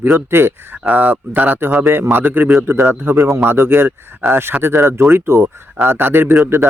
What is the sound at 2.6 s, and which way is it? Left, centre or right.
A man's voice, right.